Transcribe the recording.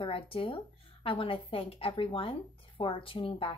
Ado, I want to thank everyone for tuning back.